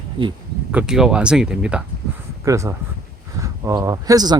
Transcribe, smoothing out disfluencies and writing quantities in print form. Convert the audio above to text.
이 걷기가 완성이 됩니다. 그래서 헬스장.